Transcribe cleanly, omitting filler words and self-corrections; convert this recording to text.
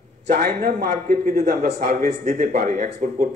China মার্কেটকে যদি আমরা সার্ভিস দিতে পারি, এক্সপোর্ট করতে।